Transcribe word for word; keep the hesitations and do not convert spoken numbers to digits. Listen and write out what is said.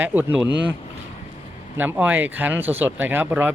อุดหนุน น้ำอ้อยคั้นสดๆนะครับร้อย